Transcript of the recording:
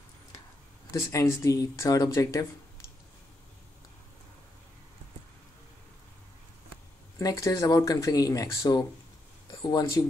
This ends the third objective. Next is about configuring Emacs. So once you